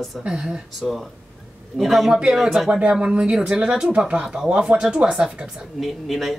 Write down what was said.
So Ukamwambia wewe utakuwa Diamond mwingine, utaleta tu papa hapa, wafuata tu Wasafi kabisa. Nina.